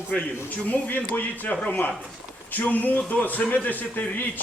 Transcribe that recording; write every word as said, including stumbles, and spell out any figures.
Україну? Чому він боїться громади? Чому до сімдесятиріччя